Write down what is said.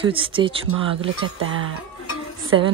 Cute Stitch mug. Look at that. 7.